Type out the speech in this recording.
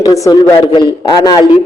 என்று சொல்வார்கள். ஆனால்